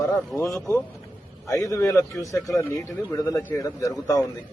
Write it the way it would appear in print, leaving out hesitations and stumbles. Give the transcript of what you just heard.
ద్వారా రోజుకు 5,000 క్యూసెక్ల నీటిని విడుదల చేయడం జరుగుతా ఉంది.